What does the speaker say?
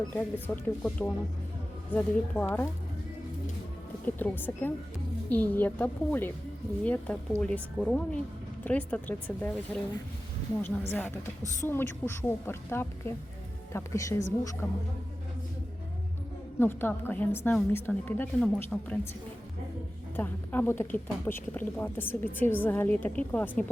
5% котону. За дві пари такі трусики. І є тапулі. Є тапулі з куромі 339 гривень. Можна взяти таку сумочку, шопер, тапки. Тапки ще й з вушками. Ну, в тапках, я не знаю, в місто не підете, але можна, в принципі. Так, або такі тапочки придбати собі. Ці взагалі такі класні.